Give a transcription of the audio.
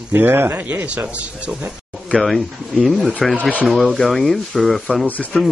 Things like that. Yeah, so it's all happening. Going in, the transmission oil going in through a funnel system.